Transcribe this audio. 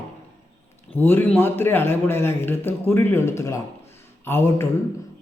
ஒரு மாத்திரை அளவுடையதாக இருத்தல் குறில் எழுத்துக்களாகும். அவற்றுள்